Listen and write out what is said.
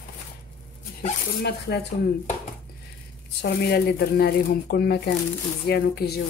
حيت كل ما دخلاتهم الشرميله اللي درنا ليهم كل ما كان مزيان وكيجيو.